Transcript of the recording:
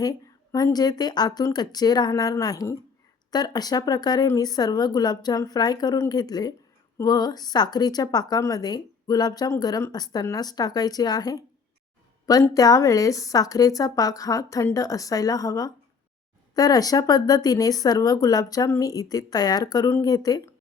म्हणजे ते आतून कच्चे राहणार नाही. तर अशा प्रकारे मी सर्व गुलाबजाम फ्राय करून घेतले व साखरेच्या पाकामध्ये गुलाबजाम गरम असतानाच टाकायचे आहे, पण त्यावेळेस साखरेचा पाक हा थंड असायला हवा. तर अशा पद्धतीने सर्व गुलाबजाम मी इथे तयार करून घेते.